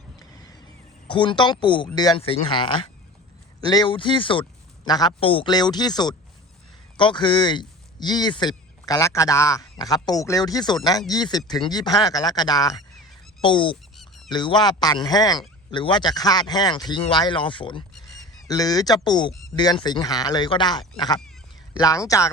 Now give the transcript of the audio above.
คุณต้องปลูกเดือนสิงหา เร็วที่สุดนะครับ ปลูกเร็วที่สุด ก็คือ 20 กรกฎานะครับ ปลูกเร็วที่สุดนะ 20 ถึง 25 กรกฎา ปลูกหรือว่าปั่นแห้ง หรือว่าจะคาดแห้งทิ้งไว้รอฝน หรือจะปลูกเดือนสิงหาเลยก็ได้นะครับ หลังจาก